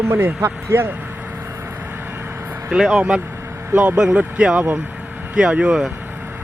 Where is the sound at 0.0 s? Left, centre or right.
Right.